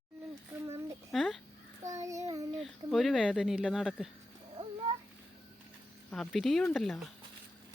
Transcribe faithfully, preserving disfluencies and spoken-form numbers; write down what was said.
ഏ, ഒരു വേദനയില്ല, നടക്ക്. അഭിനയമുണ്ടല്ലോ.